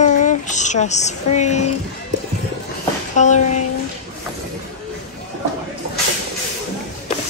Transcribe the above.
Stress-free coloring.